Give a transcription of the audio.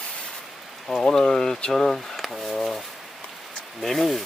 오늘 저는 메밀.